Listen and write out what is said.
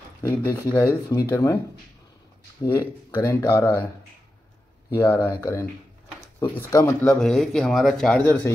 देखिएगा इस मीटर में ये करंट आ रहा है, ये आ रहा है करंट। तो इसका मतलब है कि हमारा चार्जर सही।